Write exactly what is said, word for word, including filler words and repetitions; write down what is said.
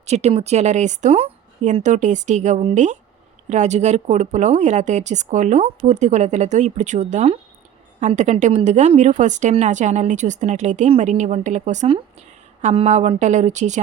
చిట్టి ముత్యాల రైస్తో ఎంతో టేస్టీగా ఉండి రాజుగారి కోడి పులావ్ ఎలా తయారు చేసుకోవాలో పూర్తి కొలతలతో ఇప్పుడు చూద్దాం. అంతకంటే ముందుగా మీరు ఫస్ట్ టైం నా ఛానల్ని చూస్తున్నట్లయితే మరిన్ని వంటల కోసం అమ్మ వంటల రుచి.